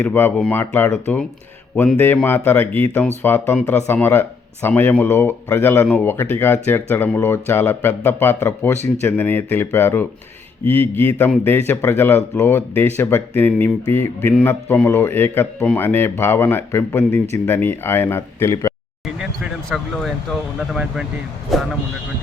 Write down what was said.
బాబు మాట్లాడుతూ, వందే మాతర గీతం స్వాతంత్ర సమర సమయములో ప్రజలను ఒకటిగా చేర్చడంలో చాలా పెద్ద పాత్ర పోషించిందని తెలిపారు. ఈ గీతం దేశ ప్రజలలో దేశభక్తిని నింపి భిన్నత్వములో ఏకత్వం అనే భావన పెంపొందించిందని ఆయన తెలిపారు. ఇండియన్ ఫ్రీడమ్ స్ట్రగుల్లో ఎంతో ఉన్నతమైనటువంటి స్థానం ఉన్నటువంటి.